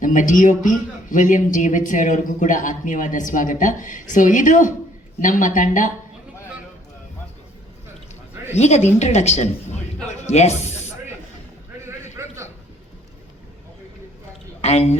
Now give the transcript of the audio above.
ನಮ್ಮ DOP William David sir ಅವ್ರಿಗೂ ಕೂಡ ಆತ್ಮೀಯವಾದ ಸ್ವಾಗತ. ಸೊ ಇದು ನಮ್ಮ ತಂಡ. ಈಗ introduction. S, and.